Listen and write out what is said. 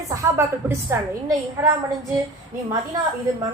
சஹாபாக்கள் பிடிச்சிட்டாங்க. இன்னும் இஹ்ராம் அணிஞ்சு நீ மதீனா இது.